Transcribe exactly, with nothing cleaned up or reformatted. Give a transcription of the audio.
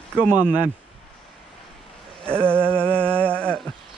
Come on then.